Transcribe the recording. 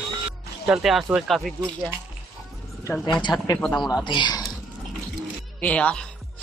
चलते हैं यार, सूरज काफ़ी दूर गया है, चलते हैं छत पे पतंग उड़ाते हैं। ये यार।